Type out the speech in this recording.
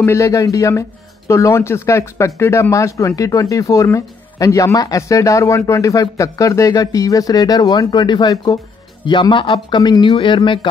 मिलेगा इंडिया में। तो लॉन्च इसका एक्सपेक्टेड है मार्च 2024 में। And Yamaha SZR 125 टक्कर देगा TVS Raider 125 को। Yamaha upcoming new year में।